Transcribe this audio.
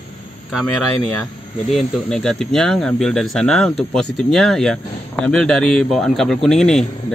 kamera ini ya. Jadi untuk negatifnya ngambil dari sana, untuk positifnya ya ngambil dari bawaan kabel kuning ini.